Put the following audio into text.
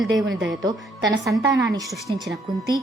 దేవుని దయతో తన సంతానాన్ని సృష్టించిన కుంతి.